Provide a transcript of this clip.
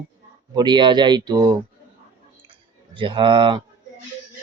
পড়িয়া যাইত। যাহা।